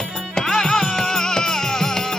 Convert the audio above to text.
ஆ.